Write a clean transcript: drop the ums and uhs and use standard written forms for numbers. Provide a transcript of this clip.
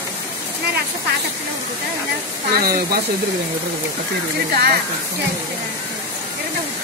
என்ன ரச பாத்திரத்தில் கொடுத்தா இல்லை? பாஸ் எடுத்துருக்குது, எங்கள் கிட்ட கத்தி இருக்கா? சரி சரி. இருந்தா.